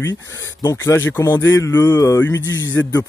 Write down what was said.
Donc là j'ai commandé le Umidigi Z2.